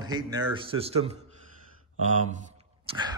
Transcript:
Heat and air system.